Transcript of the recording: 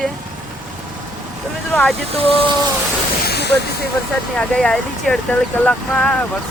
તો મિત્રો, આજે તો ખૂબ અતિશય વરસાદની આગાહી આવેલી છે. 48 કલાકમાં.